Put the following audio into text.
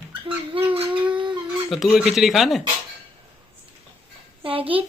તો તું એ ખીચડી ખા ને. મેગી.